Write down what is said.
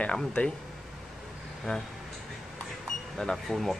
Ẩm một tí. Đây là full.